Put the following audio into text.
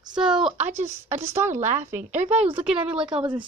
So I just started laughing. Everybody was looking at me like I was